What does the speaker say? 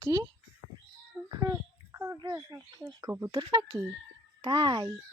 কি? কবুতর পাখি। তাই?